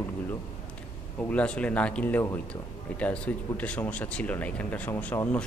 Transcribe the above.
বুটগুলো, ওগুলো আসলে না কিনলেও হইতো। এটা সুইচ বুটের সমস্যা ছিল না, এখানকার সমস্যা অন্য।